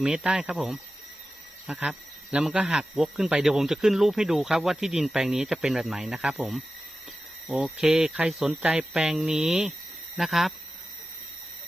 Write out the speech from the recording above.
เมตรได้ครับผม นะครับ แล้วมันก็หักวกขึ้นไปเดี๋ยวผมจะขึ้นรูปให้ดูครับว่าที่ดินแปลงนี้จะเป็นแบบไหนนะครับผม โอเค ใครสนใจแปลงนี้นะครับ